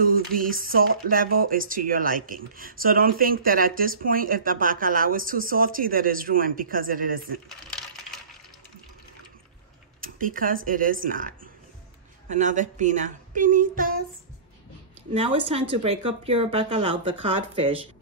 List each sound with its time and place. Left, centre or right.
0.0 s speech: right
7.4 s coin: centre
9.9 s speech: right
15.1 s speech: centre